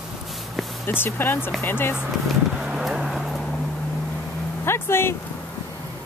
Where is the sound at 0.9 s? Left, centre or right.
Left.